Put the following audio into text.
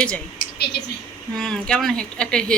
যাই। পেকে যায়। কেমন একটা।